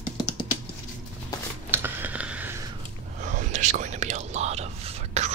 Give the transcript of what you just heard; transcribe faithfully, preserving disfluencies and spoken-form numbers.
Um, there's going to be a lot of